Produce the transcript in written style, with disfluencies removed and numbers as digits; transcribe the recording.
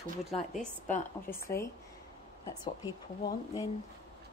Wood like this, but obviously that's what people want, then.